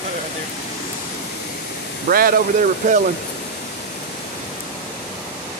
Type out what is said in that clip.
Brad over there rappelling.